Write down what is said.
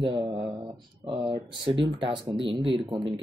Schedule task வந்து எங்கே இருக்கும் அப்படின்னு.